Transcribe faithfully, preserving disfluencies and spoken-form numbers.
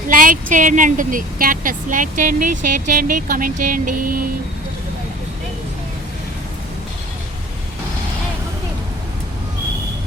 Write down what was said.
Like చేయండి అంటుంది cactus. Like చేయండి, షేర్ చేయండి, కామెంట్ చేయండి.